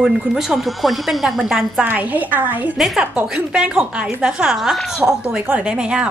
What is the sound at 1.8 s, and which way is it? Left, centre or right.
Speech, right.